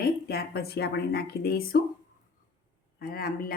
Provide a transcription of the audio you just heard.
ત્યાર પછી આપણે નાખી દઈશું. લીલા.